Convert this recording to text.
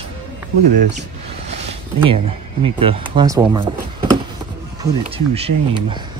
Look at this. Man, I make the last Walmart put it to shame.